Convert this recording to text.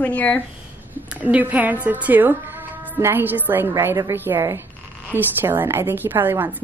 When you're new parents of two. So now he's just laying right over here. He's chilling. I think he probably wants